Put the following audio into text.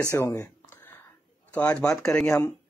से होंगे। तो आज बात करेंगे हम।